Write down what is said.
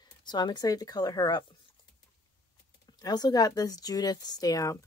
So I'm excited to color her up. I also got this Judith stamp.